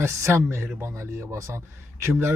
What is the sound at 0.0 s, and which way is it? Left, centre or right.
Speech, right.